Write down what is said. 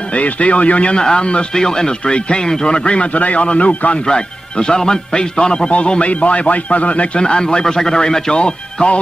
The Steel Union and the steel industry came to an agreement today on a new contract. The settlement, based on a proposal made by Vice President Nixon and Labor Secretary Mitchell, calls